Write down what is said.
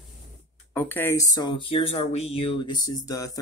Okay, so here's our Wii U. This is the